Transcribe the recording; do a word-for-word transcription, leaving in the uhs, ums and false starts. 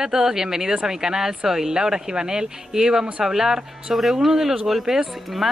Hola a todos, bienvenidos a mi canal, soy Laura Gibanel y hoy vamos a hablar sobre uno de los golpes más